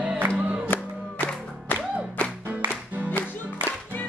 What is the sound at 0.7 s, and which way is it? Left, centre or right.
Music, left.